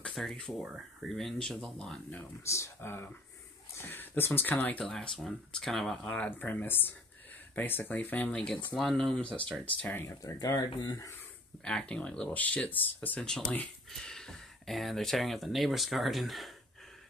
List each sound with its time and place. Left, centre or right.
0.0 s speech: centre
2.4 s speech: left
4.9 s speech: centre
6.0 s speech: left
8.3 s speech: centre
10.0 s speech: left
11.6 s speech: centre
14.0 s speech: centre